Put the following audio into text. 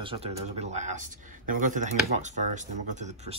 Those right there, those will be last. Then we'll go through the hanger box first, then we'll go through the